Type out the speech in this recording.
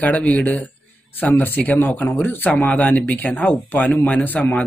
വീട് സന്ദർശിക്കാൻ നോക്കണം. ഒരു സമാധാനിപ്പിക്കാൻ, ആ ഉപ്പാനും ഉമ്മാനും.